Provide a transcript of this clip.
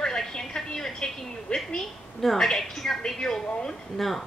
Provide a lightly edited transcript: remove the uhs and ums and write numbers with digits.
Like handcuffing you and taking you with me? No. Like I can't leave you alone? No.